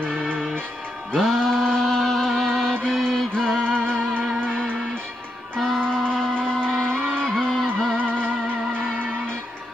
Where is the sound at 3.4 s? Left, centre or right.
Centre.